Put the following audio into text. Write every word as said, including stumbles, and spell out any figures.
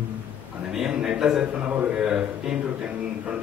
அந்த நேம் நெட்டில் சர்ச் பண்ணப்போ ஒரு fifteen to ten twenty.